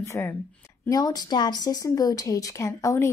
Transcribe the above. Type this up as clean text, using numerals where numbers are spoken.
Confirm. Note that system voltage can only